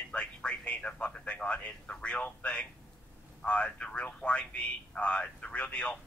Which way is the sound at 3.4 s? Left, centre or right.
Centre.